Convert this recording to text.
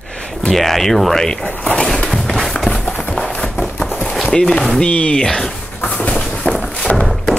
Yeah, you're right. It is the